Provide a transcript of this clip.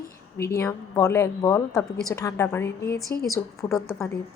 Medium বলে এক বল, তারপর কিছু ঠান্ডা পানি নিয়েছি, কিছু ফুটন্ত পানি।